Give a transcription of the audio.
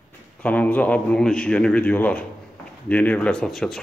Kanalımıza abunə olun ki, yeni videolar, yeni evlər satışa çıxır.